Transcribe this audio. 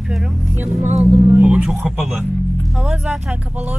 Yapıyorum. Yanıma aldım böyle. Hava çok kapalı. Hava zaten kapalı.